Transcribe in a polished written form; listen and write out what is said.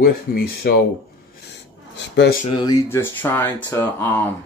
With me, so especially just trying to